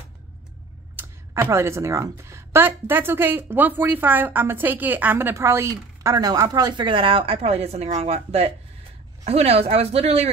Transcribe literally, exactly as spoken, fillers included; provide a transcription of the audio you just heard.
I probably did something wrong, but that's okay. one forty-five, I'm gonna take it. I'm gonna probably, I don't know. I'll probably figure that out. I probably did something wrong, but who knows? I was literally